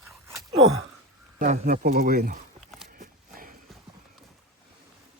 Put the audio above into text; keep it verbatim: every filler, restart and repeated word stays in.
О, на, наполовину.